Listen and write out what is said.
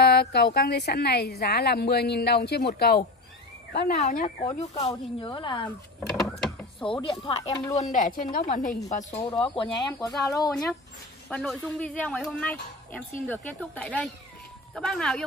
Cầu căng dây sẵn này giá là 10.000 đồng trên một cầu. Bác nào nhé có nhu cầu thì nhớ là số điện thoại em luôn để trên góc màn hình và số đó của nhà em có Zalo nhé. Và nội dung video ngày hôm nay em xin được kết thúc tại đây. Các bác nào yêu